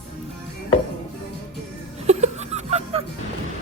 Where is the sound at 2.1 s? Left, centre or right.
Centre.